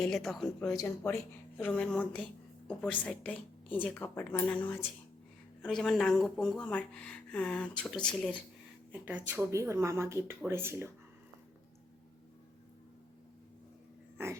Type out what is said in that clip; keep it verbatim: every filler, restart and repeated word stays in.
এলে তখন প্রয়োজন পড়ে রুমের মধ্যে উপর সাইডটায় এই যে কপাট বানানো আছে। আর ওই যে আমার নাঙ্গু পঙ্গু, আমার ছোট ছেলের একটা ছবি, ওর মামা গিফট করেছিল। আর।